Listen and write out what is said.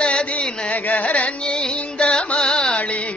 தினகரன் இந்த மாளிகை.